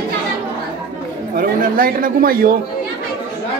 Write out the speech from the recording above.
अरे उन्हें लाइट ना घुमाइयो।